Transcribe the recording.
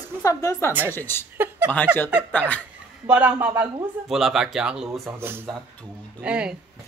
Não sabe dançar, né, gente? Mas a gente ia tentar. Bora arrumar a bagunça? Vou lavar aqui a louça, organizar tudo. É.